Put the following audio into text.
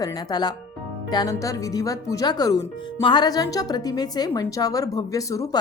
करण्यात आला. त्यानंतर विधिवत पूजा करून महाराजांच्या प्रतिमेचे मंचावर भव्य स्वरूपात.